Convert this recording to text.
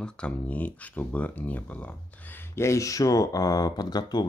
Камней чтобы не было. Я еще подготовлю.